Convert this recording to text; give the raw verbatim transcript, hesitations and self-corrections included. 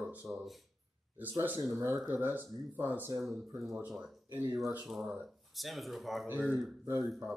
So, especially in America, that's you find salmon pretty much like any restaurant. Salmon's real popular. Any, very popular.